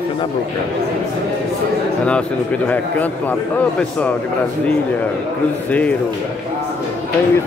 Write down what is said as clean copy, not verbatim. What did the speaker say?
Na boca. Canal Sinuca do Recanto. Ô pessoal de Brasília, Cruzeiro. Tem isso.